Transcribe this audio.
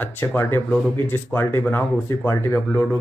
अच्छे quality upload होगी, जिस क्वालिटी बनाओगे उसी क्वालिटी पे अपलोड होगी।